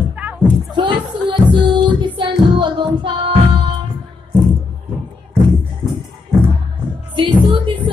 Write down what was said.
Cross chunga chun thisan lu a luang thla. Jesu thisan.